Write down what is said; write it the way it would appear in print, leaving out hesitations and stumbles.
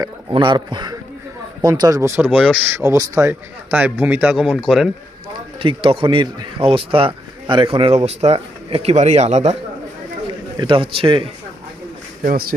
ওনার 50 বছর বয়স অবস্থায় তাই ভূমিতে আগমন করেন। ঠিক তখনই অবস্থা আর এখনের অবস্থা একেবারেই আলাদা। এটা হচ্ছে।